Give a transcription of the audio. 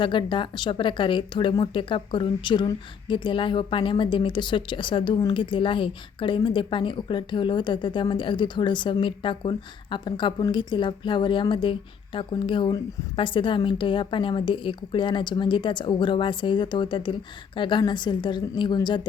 गड्डा अशा प्रकारे थोडे मोठे काप करून चिरून घेतलेला आहे व पाण्यामध्ये मी ते स्वच्छ असा धुवून घेतलेला आहे. कढईमध्ये पाणी उकळत ठेवलं होतं, तर त्यामध्ये अगदी थोडंसं मीठ टाकून आपण कापून घेतलेला फ्लावर यामध्ये टाकून घेऊन 5 ते 10 मिनटं या पाण्यामध्ये एक उकळी आणायची, म्हणजे त्याचा उग्र वासही जातो, त्यातील काय घाण असेल तर निघून जाते.